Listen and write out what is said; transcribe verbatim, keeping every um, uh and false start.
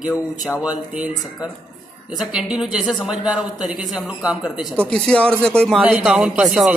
गेहूँ, चावल, तेल, शक्कर, जैसा कंटिन्यू जैसे समझ में आ रहा है उस तरीके से हम लोग काम करते चल रहे हैं। तो किसी और से कोई माली नहीं, नहीं, नहीं, किसी ताउन पैसा? से।